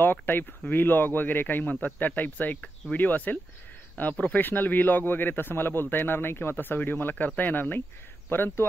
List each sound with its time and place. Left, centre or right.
0.0 s a man's voice: left
6.5 s a man's voice: left